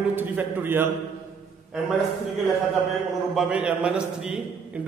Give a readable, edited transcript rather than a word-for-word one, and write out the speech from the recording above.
Into 3 factorial, n minus 3 কে লেখা যাবে অনুরূপভাবে n minus 3 into.